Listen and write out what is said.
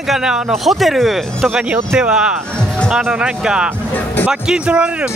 なんかね、ホテルとかによってはなんか罰金取られる。